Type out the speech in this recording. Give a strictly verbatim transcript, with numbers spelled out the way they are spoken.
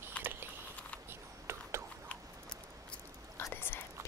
Unirli in un tutt'uno. Ad esempio.